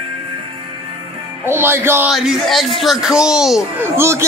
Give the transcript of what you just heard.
Oh my god, he's extra cool! Look